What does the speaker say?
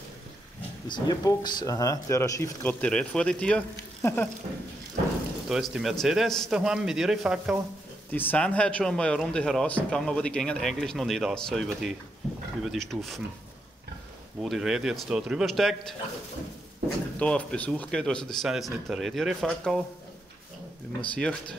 Das ist ihr Box, aha, der schifft gerade die Red vor die Tür. Da ist die Mercedes daheim mit ihren Fackel. Die sind heute schon einmal eine Runde herausgegangen, aber die gingen eigentlich noch nicht raus über die Stufen, wo die Red jetzt da drüber steigt, da auf Besuch geht. Also das sind jetzt nicht der Red ihre Fackel, wie man sieht.